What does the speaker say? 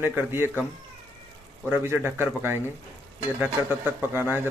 हमने कर दिए कम और अब इसे ढककर पकाएंगे। ये ढककर तब तक पकाना है जब।